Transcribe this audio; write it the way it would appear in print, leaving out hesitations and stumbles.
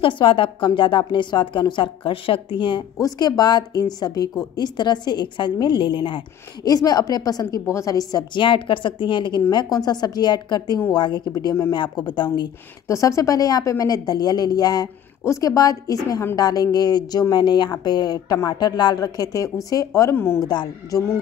का स्वाद आप कम ज़्यादा अपने स्वाद के अनुसार कर सकती हैं। उसके बाद इन सभी को इस तरह से एक साइज में ले लेना है। इसमें अपने पसंद की बहुत सारी सब्जियां ऐड कर सकती हैं, लेकिन मैं कौन सा सब्जी ऐड करती हूँ वो आगे की वीडियो में मैं आपको बताऊंगी। तो सबसे पहले यहाँ पे मैंने दलिया ले लिया है। उसके बाद इसमें हम डालेंगे जो मैंने यहाँ पे टमाटर लाल रखे थे उसे, और मूंग दाल। जो मूंग